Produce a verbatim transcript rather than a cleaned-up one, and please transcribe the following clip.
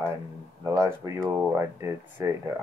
In the last video I did say that.